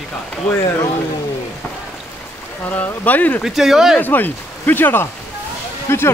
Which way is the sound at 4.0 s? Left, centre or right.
Left.